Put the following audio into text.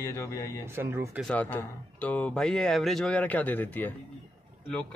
है जो भी आई है सनरूफ के साथ। हाँ। तो भाई ये एवरेज वगैरह क्या दे देती है? लोकल।